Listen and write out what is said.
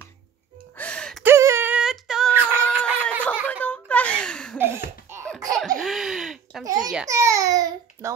뚜 너무 높아. 깜짝이야.